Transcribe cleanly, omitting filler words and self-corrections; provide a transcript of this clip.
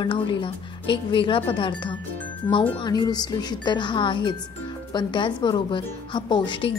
बनवलेला एक वेगळा पदार्थ, मऊ आणि लुसलुशीत तर हा आहेच, पण त्याचबरोबर हा पौष्टिक.